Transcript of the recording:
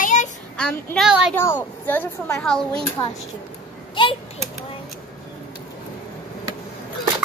No, I don't. Those are for my Halloween costume. There's paper.